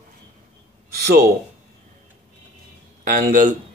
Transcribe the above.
So angle